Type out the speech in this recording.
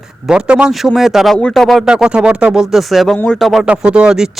বর্তমান সময়ে তারা উল্টাপাল্টা কথাবার্তা বলতেছে এবং উল্টাপাল্টা ফতোয়া দিচ্ছে।